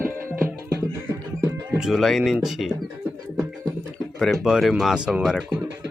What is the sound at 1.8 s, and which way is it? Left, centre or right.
Speech, centre.